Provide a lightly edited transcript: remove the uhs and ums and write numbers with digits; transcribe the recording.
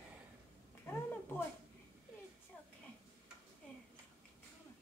Come on, boy. It's okay. It's okay. Come on.